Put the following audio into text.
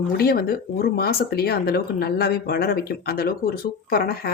முடியை வந்து ஒரு மாசத்துலயே அந்த அளவுக்கு நல்லாவே வளர வைக்கும். அந்த அளவுக்கு ஒரு சூப்பரான ஹேர்.